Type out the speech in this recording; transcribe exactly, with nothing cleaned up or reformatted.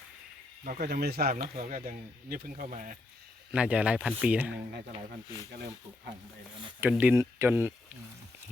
เราก็ยังไม่ทราบเนาะเราก็ยังนี่เพิ่งเข้ามา น่าจะหลายพันปีนะ น่าจะหลายพันปีก็เริ่มผุพังไปแล้วนะครับ จนดินจน อืม